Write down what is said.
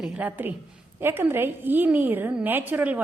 ರಾತ್ರಿ. ಯಾಕಂದರೆ ಈ ನೀರು ನ್ಯಾಚುರಲ್.